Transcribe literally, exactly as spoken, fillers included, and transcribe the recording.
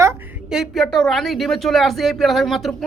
এই পেয়ারটাও রানিং, ডিমে চলে আসছে। এই পেয়ারটা থাকবে মাত্র।